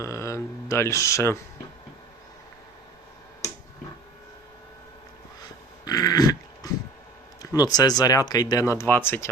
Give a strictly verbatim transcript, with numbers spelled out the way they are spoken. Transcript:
Дальше. Ну, це зарядка йде на двадцять.